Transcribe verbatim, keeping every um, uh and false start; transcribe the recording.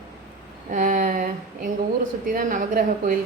எங்கள் ஊரை சுற்றி தான் நவக்கிரக கோயில்.